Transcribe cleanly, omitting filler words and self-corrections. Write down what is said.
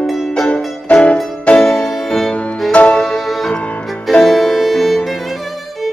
(no speech)